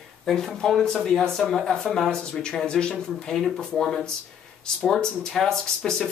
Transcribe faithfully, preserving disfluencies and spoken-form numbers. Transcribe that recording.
Then components of the S M, F M S as we transition from pain to performance, sports and task-specific.